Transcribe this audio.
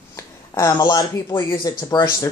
A lot of people use it to brush their